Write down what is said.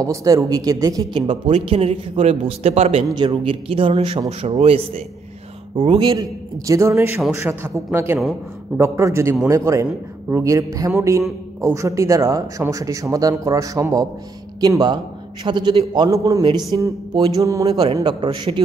অবস্থায় রোগীকে দেখে কিংবা পরীক্ষা নিরীক্ষা করে বুঝতে পারবেন যে রোগীর কী ধরনের সমস্যা রয়েছে। রোগীর যে ধরনের সমস্যা থাকুক না কেন, ডক্টর যদি মনে করেন রোগীর ফ্যামোডিন ঔষধটি দ্বারা সমস্যাটি সমাধান করা সম্ভব, কিংবা সাথে যদি অন্য কোনো মেডিসিন প্রয়োজন মনে করেন ডক্টর, সেটিও।